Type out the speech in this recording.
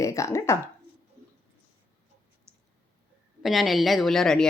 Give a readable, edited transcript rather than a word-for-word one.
കേട്ടോ. അപ്പോൾ ഞാൻ എല്ലാം ഇതുപോലെ റെഡി.